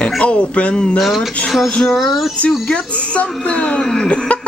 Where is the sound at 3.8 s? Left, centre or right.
Centre.